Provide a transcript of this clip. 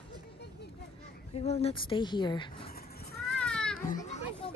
We will not stay here.